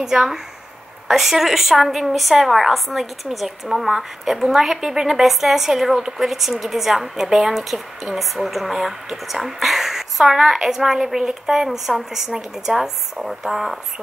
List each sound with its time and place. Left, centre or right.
0.0 s a woman's voice: centre